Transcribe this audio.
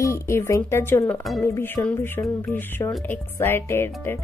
এই ইভেন্টটার জন্য আমি ভীষণ ভীষণ ভীষণ এক্সাইটেড।